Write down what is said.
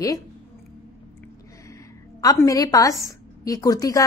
अब मेरे पास ये कुर्ती का।